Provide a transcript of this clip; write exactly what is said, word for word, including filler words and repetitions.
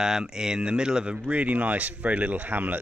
Um, in the middle of a really nice, very little hamlet.